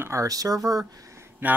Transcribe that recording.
Our server. Now